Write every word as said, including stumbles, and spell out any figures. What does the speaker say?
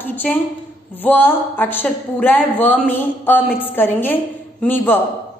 खींचें, व अक्षर पूरा है, व में अ मिक्स करेंगे, मी व।